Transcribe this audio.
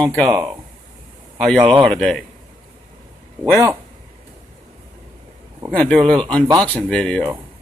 Call. How y'all are today? Well, we're going to do a little unboxing video.